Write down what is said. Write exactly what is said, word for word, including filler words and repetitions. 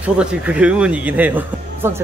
저도 지금 그게 의문이긴 해요. 우선.